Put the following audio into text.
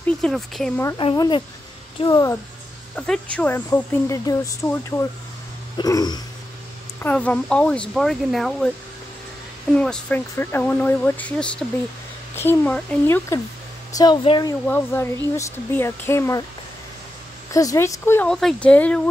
Speaking of Kmart, I want to do eventually I'm hoping to do a store tour of Always Bargain Outlet in West Frankfort, Illinois, which used to be Kmart, and you could tell very well that it used to be a Kmart, because basically all they did